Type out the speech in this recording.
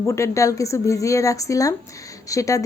বুটের ডাল কিছু ভিজিয়ে রাখছিলাম, সেটা।